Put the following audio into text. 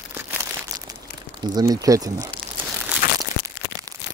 Замечательно.